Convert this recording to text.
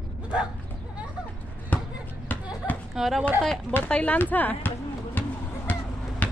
Ahora bota, bota y lanza.